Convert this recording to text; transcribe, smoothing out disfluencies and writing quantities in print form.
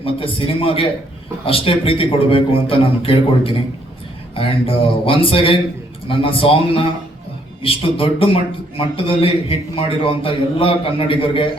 ಮತ್ತು ಸಿನಿಮಾಗೆ ಅಷ್ಟೇ ಪ್ರೀತಿ ಕೊಡಬೇಕು ಅಂತ ನಾನು ಕೇಳ್ಕೊಳ್ತೀನಿ. And once again, ನನ್ನ ಸಾಂಗ್ನ ಇಷ್ಟು ದೊಡ್ಡ ಮಟ್ಟದಲ್ಲಿ ಹಿಟ್ ಮಾಡಿರುವಂಥ ಎಲ್ಲ ಕನ್ನಡಿಗರಿಗೆ.